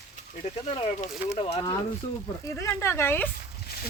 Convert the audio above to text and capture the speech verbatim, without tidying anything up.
എടുക്കുന്നതിന് കുഴപ്പം ഇതുകൊണ്ട് വാ. സൂപ്പർ. ഇത് കണ്ടോ ഗൈസ്?